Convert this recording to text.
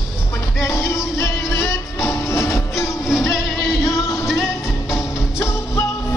But then you nailed it, you nailed it to both.